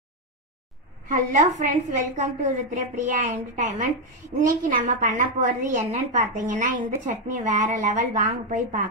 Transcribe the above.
Hello friends, welcome to Rudrapriya entertainment. இன்னைக்கு நம்ம பண்ண போகிறது என்னன்னு பார்த்தீங்கன்னா, இந்த சட்னி வேற லெவல். வாங்க போய் பார்க்கலாம்.